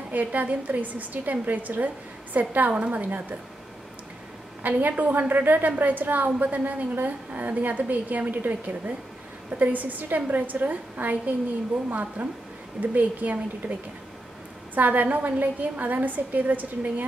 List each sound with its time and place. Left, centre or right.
0.1 s a woman's voice: right
4.6 s a woman's voice: right
14.8 s a woman's voice: right